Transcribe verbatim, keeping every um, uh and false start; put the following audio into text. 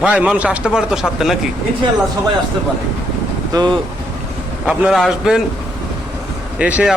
ভাই, মানুষ আসতে পারে তো সাথে নাকি? ইনশাআল্লাহ সবাই আসতে পারে। তো আপনারা আসবেন, এসে।